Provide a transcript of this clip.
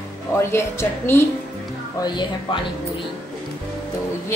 और यह है चटनी और यह है पानी पूरी। तो ये।